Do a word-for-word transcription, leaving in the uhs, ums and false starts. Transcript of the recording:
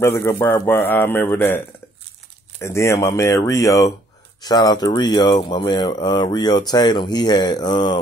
Brother Gabar Bar, I remember that. And then my man Rio, shout out to Rio, my man uh, Rio Tatum, he had um.